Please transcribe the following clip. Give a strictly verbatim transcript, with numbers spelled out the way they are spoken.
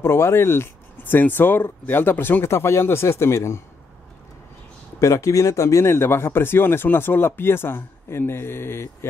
Probar el sensor de alta presión que está fallando es este, miren. Pero aquí viene también el de baja presión, es una sola pieza. En, eh,